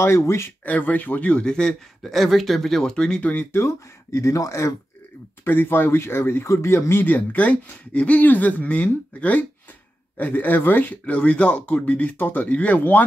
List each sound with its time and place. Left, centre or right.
0.0 s speech: left
0.7 s speech: left
1.4 s speech: centre
2.0 s speech: centre
3.2 s speech: left
3.5 s speech: left
5.4 s speech: left
6.5 s speech: left
7.0 s speech: left
11.1 s speech: left